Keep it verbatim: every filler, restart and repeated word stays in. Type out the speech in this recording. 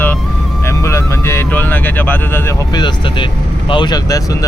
Ambulance म्हणजे toll नाक्याच्या बाजूला जे ऑफिस असतं ते पाहू शकता सुंदर.